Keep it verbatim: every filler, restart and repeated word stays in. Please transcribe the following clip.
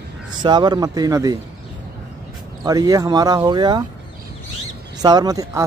साबरमती नदी। और ये हमारा हो गया साबरमती।